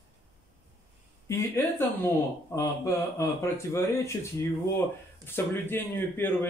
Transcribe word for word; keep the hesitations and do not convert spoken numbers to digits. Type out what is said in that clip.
И этому а, противоречит его соблюдению первой.